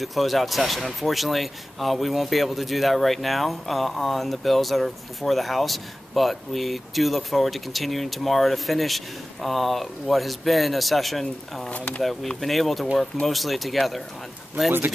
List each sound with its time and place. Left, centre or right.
0.0 s speech: centre
11.7 s speech: left
12.0 s speech: centre